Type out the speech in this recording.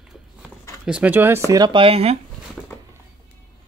इसमें जो है सिरप आए हैं।